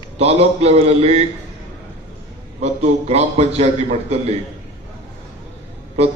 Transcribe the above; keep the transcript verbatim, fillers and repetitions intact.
ತಾಲೂಕ್ ಲೆವೆಲಲ್ಲಿ ಮತ್ತು ಗ್ರಾಮ ಪಂಚಾಯತಿ ಮಟ್ಟದಲ್ಲಿ.